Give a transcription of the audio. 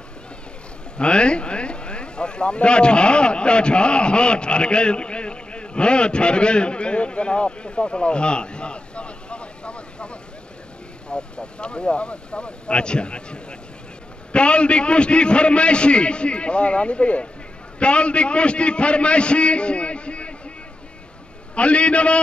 ہیں؟ ݙاڈھا، ݙاڈھا، ہاں ٹھر ڳئے، ہاں ٹھر ڳئے۔ ٹھیک جناب، تساں سݨاؤ۔ ہاں۔ اچھا، اچھا، بھیا۔ اچھا۔ کل دی کشتی فرمائشی۔ آواز آندی پئی ہے؟ کل دی کشتی فرمائشی۔ علی نواز۔